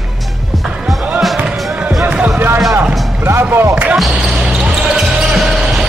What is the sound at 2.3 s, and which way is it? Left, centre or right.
Music, right.